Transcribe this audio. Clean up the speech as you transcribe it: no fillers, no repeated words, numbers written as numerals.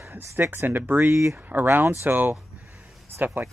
Sticks and debris around, so stuff like